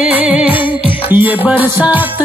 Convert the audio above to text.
ये बरसात।